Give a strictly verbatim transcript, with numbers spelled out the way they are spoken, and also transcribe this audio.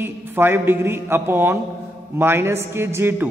Five degree upon minus के J to.